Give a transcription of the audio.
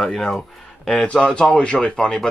You know, and it's always really funny. But